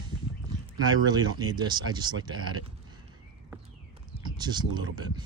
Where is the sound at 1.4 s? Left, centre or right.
Centre.